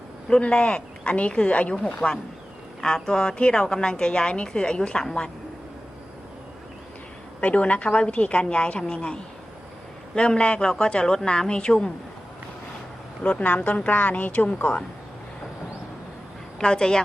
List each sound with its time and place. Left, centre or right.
0.3 s a woman's voice: centre
7.4 s a woman's voice: left
10.2 s a woman's voice: centre
13.2 s a woman's voice: left
16.6 s a woman's voice: centre